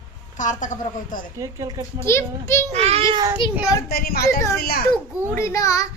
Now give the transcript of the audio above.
Car ತಗೊಬರಕ್ ಹೋಯ್ತದೆ. Cake ಎಲ್ಲಿ cut ಮಾಡೋದು? Gifting gifting. ಅಂತ ನೀ ಮಾತಾಡ್ಸಿಲ್ಲ. ದೊಡ್ಡ ಗೂಡಿನ.